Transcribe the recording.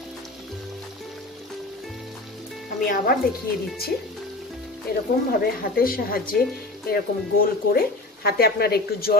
আমি আবার দেখিয়ে দিচ্ছি। এরকমভাবে হাতের সাহায্যে এরকম গোল করে হাতে আপনার একটু জল।